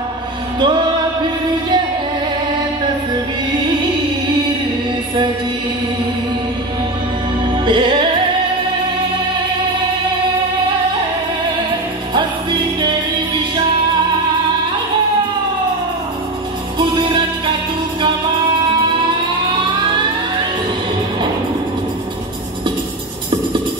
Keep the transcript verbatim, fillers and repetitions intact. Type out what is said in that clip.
तो फिर ये तस्वीर सजी। ए हस्ती तेरी विशाल, कुदरत का तू कमाल।